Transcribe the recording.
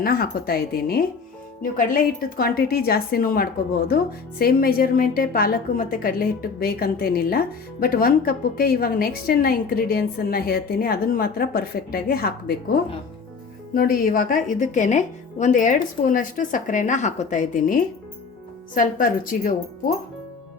ಹಾಕೋತಾ ಇದ್ದೀನಿ. ನೀವು ಕಡಲೆ ಹಿಟ್ಟದ ಕ್ವಾಂಟಿಟಿ ಜಾಸ್ತಿನೂ ಮಾಡ್ಕೋಬೋದು. ಸೇಮ್ ಮೆಜರ್ಮೆಂಟೇ ಪಾಲಕ್ಕು ಮತ್ತು ಕಡಲೆ ಹಿಟ್ಟಿಗೆ ಬೇಕಂತೇನಿಲ್ಲ. ಬಟ್ ಒಂದು ಕಪ್ಪಕ್ಕೆ ಇವಾಗ ನೆಕ್ಸ್ಟ್ ಏನು ಇಂಗ್ರೀಡಿಯೆಂಟ್ಸನ್ನು ಹೇಳ್ತೀನಿ, ಅದನ್ನು ಮಾತ್ರ ಪರ್ಫೆಕ್ಟಾಗಿ ಹಾಕಬೇಕು. ನೋಡಿ, ಇವಾಗ ಇದಕ್ಕೇನೆ ಒಂದು 2 ಸ್ಪೂನಷ್ಟು ಸಕ್ಕರೆನ ಹಾಕೋತಾ ಇದ್ದೀನಿ. ಸ್ವಲ್ಪ ರುಚಿಗೆ ಉಪ್ಪು.